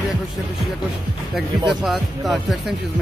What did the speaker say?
Jakoś jak widzę pad, tak, to jak chcę się.